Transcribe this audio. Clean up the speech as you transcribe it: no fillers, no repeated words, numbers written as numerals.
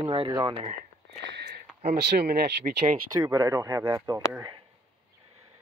Write it on there. I'm assuming that should be changed too, but I don't have that filter.